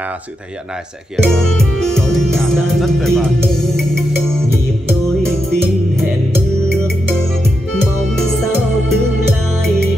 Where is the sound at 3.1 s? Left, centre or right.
Centre.